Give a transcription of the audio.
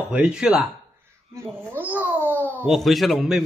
回去了。没了。我回去了，我妹妹。